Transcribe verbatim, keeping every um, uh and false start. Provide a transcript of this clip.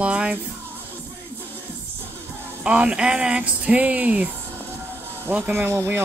Live on N X T. Welcome everyone, we are.